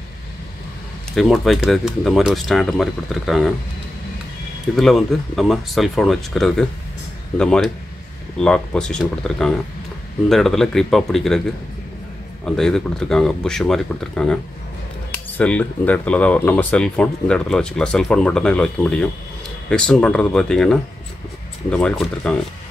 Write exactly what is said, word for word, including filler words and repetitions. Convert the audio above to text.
Remote வைக்கிறதுக்கு இந்த மாதிரி ஒரு ஸ்டாண்டு மாதிரி கொடுத்துருக்குறாங்க. இதில் வந்து நம்ம செல்ஃபோன் வச்சுக்கிறதுக்கு இந்த மாதிரி லாக் பொசிஷன் கொடுத்துருக்காங்க. இந்த இடத்துல க்ரிப்பாக பிடிக்கிறதுக்கு அந்த இது கொடுத்துருக்காங்க, புஷ் மாதிரி கொடுத்துருக்காங்க. செல்லு இந்த இடத்துல தான் நம்ம செல்ஃபோன் இந்த இடத்துல வச்சுக்கலாம். செல்ஃபோன் மட்டும் தான் இதில் வைக்க முடியும். எக்ஸ்டெண்ட் பண்ணுறது பார்த்திங்கன்னா இந்த மாதிரி கொடுத்துருக்காங்க.